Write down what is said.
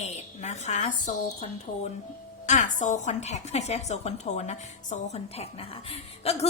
นะคะ Soul Control อ่ะ Soul Contact ไม่ใช่ Soul Control นะ Soul Contact นะคะ ก็คือ